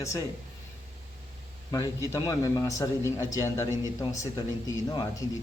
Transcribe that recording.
Kasi makikita mo may mga sariling agenda rin itong si Tolentino at hindi